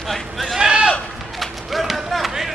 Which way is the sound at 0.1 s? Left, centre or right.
Centre.